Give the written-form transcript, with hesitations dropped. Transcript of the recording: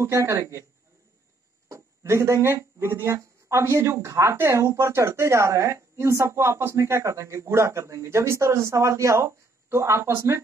क्या करेंगे, लिख देंगे, लिख दिया। अब ये जो घाते हैं ऊपर चढ़ते जा रहे हैं, इन सबको आपस में क्या कर देंगे, गुणा कर देंगे। जब इस तरह से सवाल दिया हो तो आपस में।